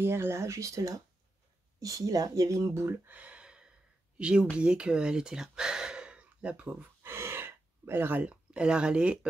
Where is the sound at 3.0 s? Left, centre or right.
Right.